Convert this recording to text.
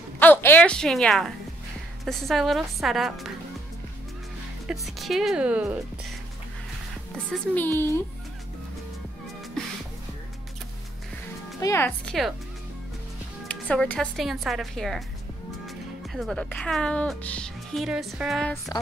Oh, Airstream, yeah. This is our little setup. It's cute. This is me. But yeah, it's cute. So we're testing inside of here. Has a little couch, heaters for us.